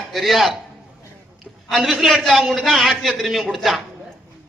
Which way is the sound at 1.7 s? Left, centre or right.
Centre.